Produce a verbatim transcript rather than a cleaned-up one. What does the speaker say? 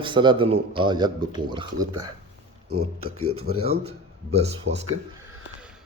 Всередину, а якби поверх лите. От такий от варіант, без фаски.